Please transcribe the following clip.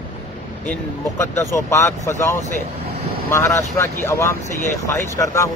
इन मुक़द्दस व पाक फ़ज़ाओं से महाराष्ट्र की अवाम से ये ख्वाहिश करता हूँ।